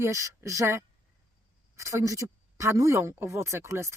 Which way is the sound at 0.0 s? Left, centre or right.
Right.